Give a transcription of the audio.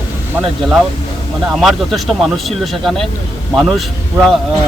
মানে জেলা মানে আমার যথেষ্ট মানুষ ছিল সেখানে, মানুষ পুরা।